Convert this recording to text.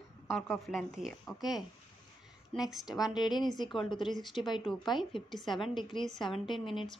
Arc of length here. Okay. Next, 1 radian is equal to 360 by 2 pi, 57 degrees 17 minutes.